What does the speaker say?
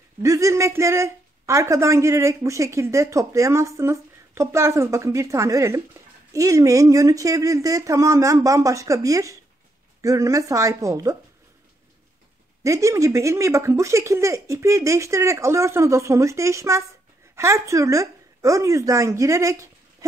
Düz ilmekleri arkadan girerek bu şekilde toplayamazsınız. Toplarsanız bakın bir tane örelim. İlmeğin yönü çevrildi. Tamamen bambaşka bir görünüme sahip oldu. Dediğim gibi ilmeği bakın bu şekilde ipi değiştirerek alıyorsanız da sonuç değişmez. Her türlü ön yüzden girerek.